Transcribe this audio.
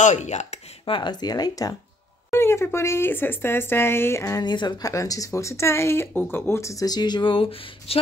Oh, yuck. Right, I'll see you later. Morning, everybody. So it's Thursday and these are the packed lunches for today. All got waters as usual.